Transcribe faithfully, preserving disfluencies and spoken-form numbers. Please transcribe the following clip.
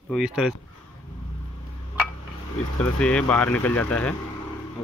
तो इस तरह इस तरह से ये बाहर निकल जाता है।